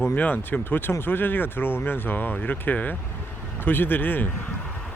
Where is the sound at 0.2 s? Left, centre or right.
Left.